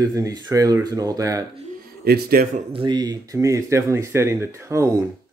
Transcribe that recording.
And these trailers and all that, it's definitely, to me, it's definitely setting the tone.